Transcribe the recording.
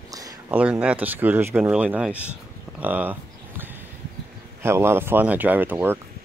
Other than that, the scooter's been really nice. Have a lot of fun. I drive it to work.